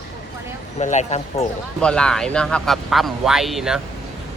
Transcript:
มันไหลข้ามโขงบ่หลายเนาะ เฮาก็ปั๊มไวนะ